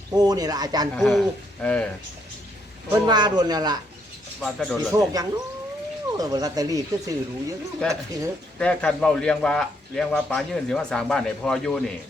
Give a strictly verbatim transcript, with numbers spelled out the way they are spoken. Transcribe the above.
ปูนี่ล่ะอาจารย์ปู เออ เพิ่นว่าโดนแล้วล่ะ ว่าถ้าโดน มีโชคยังเนาะลอตเตอรี่คือซื้อรู้เยอะ แต่ แต่คันเว้าเลี้ยงว่าเลี้ยงว่าป๋ายื่นสิมาสร้างบ้านให้พ่ออยู่นี่